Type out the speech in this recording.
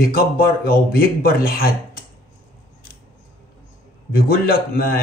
بيكبر أو بيكبر لحد، بيقول لك ما.